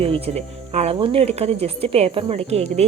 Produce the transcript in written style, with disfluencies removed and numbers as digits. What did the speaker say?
ഉപയോഗിച്ചത്. അളവൊന്നും എടുക്കാതെ just paper മടക്കി ഏകദേശം.